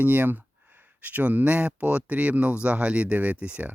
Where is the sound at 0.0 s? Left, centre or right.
Right.